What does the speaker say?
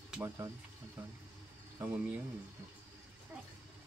Bon cho đi, bon cho đi. Cho một miếng.